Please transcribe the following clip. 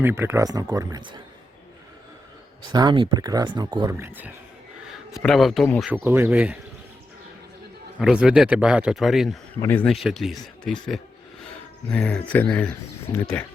Самі прекрасно кормляться. Самі прекрасно кормляться. Справа в тому, що коли ви розведете багато тварин, вони знищать ліс. Та й все. Не, це не те.